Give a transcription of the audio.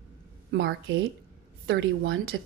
Mark 8, 31 to